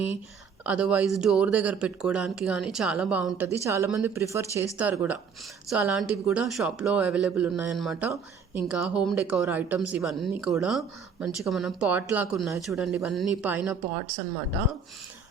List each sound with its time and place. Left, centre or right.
0.6 s speech: centre